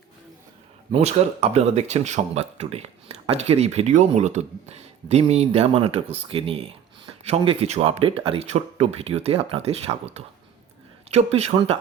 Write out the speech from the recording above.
নমস্কার, আপনারা দেখছেন সংবাদ টুডে। আজকের এই ভিডিও মূলত দিমি ডায়ামান্টাকোসকে নিয়ে, সঙ্গে কিছু আপডেট আর এই ছোট্ট ভিডিওতে আপনাদের স্বাগত। 24 ঘন্টা।